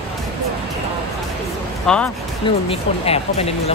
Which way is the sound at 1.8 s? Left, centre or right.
Centre.